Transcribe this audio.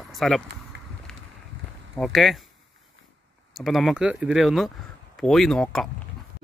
സ്ഥലം. ഓക്കെ, അപ്പം നമുക്ക് ഇതിലെ ഒന്ന് പോയി നോക്കാം.